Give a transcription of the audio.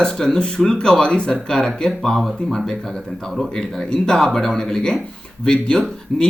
ಅಷ್ಟನ್ನು ಶುಲ್ಕವಾಗಿ ಸರ್ಕಾರಕ್ಕೆ ಪಾವತಿ ಮಾಡಬೇಕಾಗತ್ತೆ ಅಂತ ಅವರು ಹೇಳಿದ್ದಾರೆ. ಇಂತಹ ಬಡಾವಣೆಗಳಿಗೆ ವಿದ್ಯುತ್,